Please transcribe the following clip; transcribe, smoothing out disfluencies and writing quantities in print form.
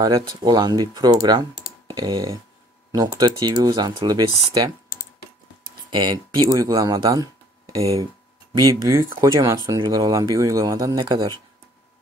İbaret olan bir program, .tv uzantılı bir site, bir uygulamadan, bir büyük kocaman sunucular olan bir uygulamadan ne kadar